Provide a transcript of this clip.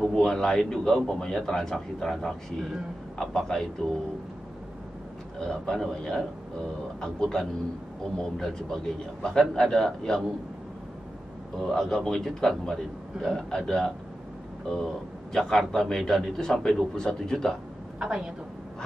Hubungan lain juga umpamanya transaksi-transaksi, apakah itu apa namanya, angkutan umum dan sebagainya. Bahkan ada yang agak mengejutkan kemarin, ya, ada Jakarta Medan itu sampai 21 juta. Apanya tuh?